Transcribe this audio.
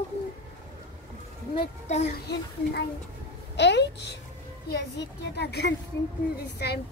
Mit da hinten ein Elch. Hier seht ihr, da ganz hinten ist ein